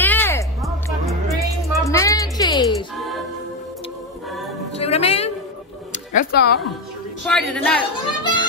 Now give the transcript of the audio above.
Yeah. Man cheese. See what I mean? That's all. Party tonight.